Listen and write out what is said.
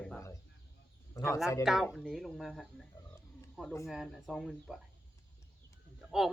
มันฮอด กันลักเก้าอันนี้ลงมาหั่นนะ ฮอดโรงงานน่ะ 20,000 ปลาย ออก